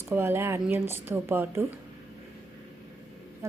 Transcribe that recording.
ఆనియన్స్తో పాటు.